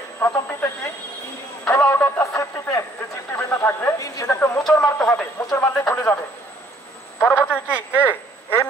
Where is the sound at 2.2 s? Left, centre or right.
Left.